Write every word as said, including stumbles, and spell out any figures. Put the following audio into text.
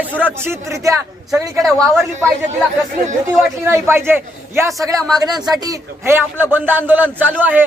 सुरक्षितरित्या सगळीकडे वावरली पाहिजे, तिला कसली भीती वाटली नाही पाहिजे. या सगळ्या मागण्यांसाठी हे आपलं बंद आंदोलन चालू आहे.